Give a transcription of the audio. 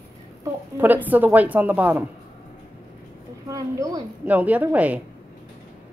But put it so the white's on the bottom. That's what I'm doing. No, the other way.